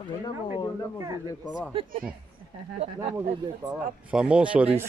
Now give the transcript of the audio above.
Andiamo su di qua, va. Andiamo su di qua, va. Famoso.